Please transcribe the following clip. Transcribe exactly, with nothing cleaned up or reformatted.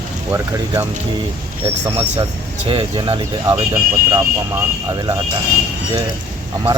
વરખડી ગામથી એક સમસ્યા છે, જેના લીધે આવેદનપત્ર આપવામાં આવેલા હતા, જે અમારા.